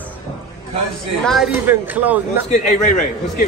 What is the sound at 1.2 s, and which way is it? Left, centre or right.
Speech, centre.